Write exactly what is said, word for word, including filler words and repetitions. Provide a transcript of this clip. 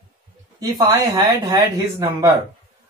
If I had had his number.